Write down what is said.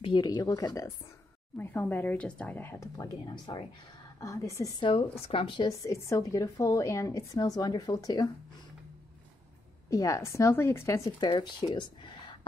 Beauty. Look at this. My phone battery just died. I had to plug it in. I'm sorry. This is so scrumptious. It's so beautiful and it smells wonderful too. Yeah, it smells like expensive pair of shoes.